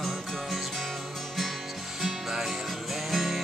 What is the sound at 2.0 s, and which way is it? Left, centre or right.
Music, centre.